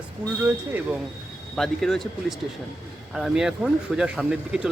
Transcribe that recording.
School রয়েছে এবং বাদিকে রয়েছে পুলিশ স্টেশন। আর আমি এখন সোজা সামনের দিকে চলে।